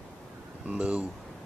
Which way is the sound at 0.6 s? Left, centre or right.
Right.